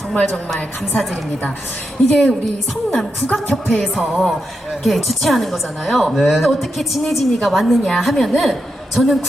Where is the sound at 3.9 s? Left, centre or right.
Centre.